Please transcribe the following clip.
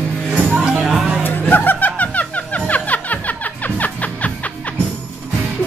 The eye of the tiger.